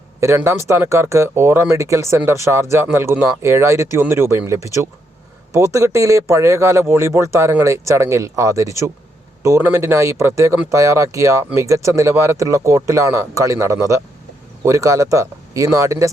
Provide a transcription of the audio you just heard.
രണ്ടാം സ്ഥാനക്കാർക്ക് ഓറ medical centre Sharjah നൽകുന്ന 7001 രൂപയും ലഭിച്ചു. പോത്തുകെട്ടിയിലെ പഴയകാല വോളിബോൾ താരങ്ങളെ ചടങ്ങിൽ ആദരിച്ചു. ടൂർണമെന്റിനായി പ്രത്യേകം തയ്യാറാക്കിയ മികച്ച നിലവാരത്തിലുള്ള കോർട്ടിലാണ് കളി നടന്നത്. ഒരു കാലത്ത് ഈ നാടിന്റെ